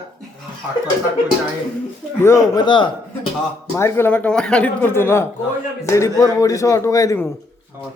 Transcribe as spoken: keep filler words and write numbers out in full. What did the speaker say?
ইয়ো বেটা, মাইর করলাম একটা মারিত করতো না, যেডি পড়বো ওডি সব টোকাই দিমু।